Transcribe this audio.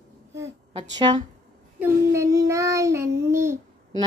अच्छा। तुम नन्ना नन्नी।